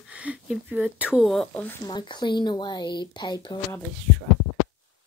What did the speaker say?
Give you a tour of my Cleanaway paper rubbish truck.